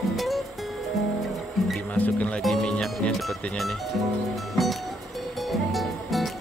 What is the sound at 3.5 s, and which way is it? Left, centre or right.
Speech, centre.